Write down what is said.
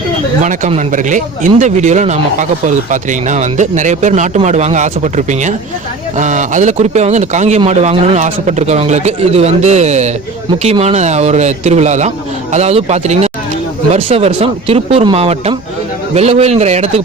வணக்கம் நண்பர்களே, இந்த வீடியோவில் நாம் பார்க்க போகிறது பார்த்தீங்கன்னா வந்து நிறைய பேர் நாட்டு மாடு வாங்க ஆசைப்பட்டிருப்பீங்க. அதில் குறிப்பாக வந்து இந்த காங்கேய மாடு வாங்கணும்னு ஆசைப்பட்டிருக்கிறவங்களுக்கு இது வந்து முக்கியமான ஒரு திருவிழா தான். அதாவது பார்த்துட்டிங்கன்னா வருஷ வருஷம் திருப்பூர் மாவட்டம் வெள்ளகோயிலுங்கிற இடத்துக்கு.